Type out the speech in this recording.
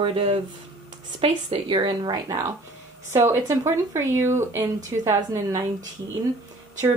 Of space that you're in right now. So it's important for you in 2019 to